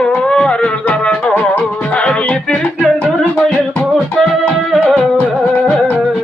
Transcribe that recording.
அருள் தரணும். அடி திருச்செந்தூர் கோயில் கூட்டம்.